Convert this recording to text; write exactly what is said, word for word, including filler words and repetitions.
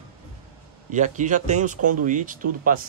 E aqui já tem os conduítes, tudo passando.